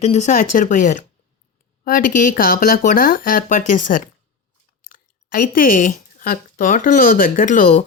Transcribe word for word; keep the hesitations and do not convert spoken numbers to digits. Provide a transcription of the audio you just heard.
చూసి ఆశ్చర్యపోయారు. వాటికి కాపలా కూడా ఏర్పాటు చేశారు. అయితే ఆ తోటలో దగ్గరలో.